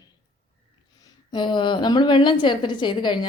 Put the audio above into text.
നമ്മൾ വെള്ളം ചേർത്തിട്ട് ചെയ്ത് കഴിഞ്ഞാൽ.